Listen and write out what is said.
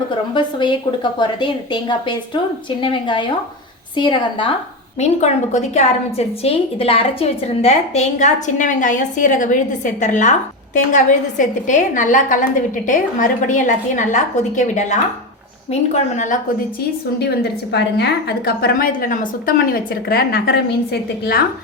ரொம்ப சுவையே கொடுக்க போகிறது இந்த தேங்காய் பேஸ்ட்டும் சின்ன வெங்காயம் சீரகம் தான். மீன் குழம்பு கொதிக்க ஆரம்பிச்சிருச்சு. இதில் அரைச்சி வச்சுருந்த தேங்காய், சின்ன வெங்காயம், சீரக விழுது சேர்த்துடலாம். தேங்காய் விழுது சேர்த்துட்டு நல்லா கலந்து விட்டுட்டு மறுபடியும் எல்லாத்தையும் நல்லா கொதிக்க விடலாம். மீன் குழம்பு நல்லா கொதிச்சு சுண்டி வந்துருச்சு பாருங்கள். அதுக்கப்புறமா இதில் நம்ம சுத்தம் பண்ணி வச்சுருக்கிற நகர மீன் சேர்த்துக்கலாம்.